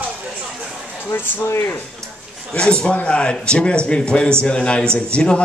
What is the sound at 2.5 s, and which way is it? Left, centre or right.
A man's voice, centre.